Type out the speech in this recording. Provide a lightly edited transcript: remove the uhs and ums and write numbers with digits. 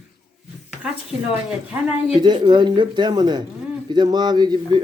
Kaç kilo yet? Hemen Bir de önlük değil mi ne? Bir de mavi gibi bir.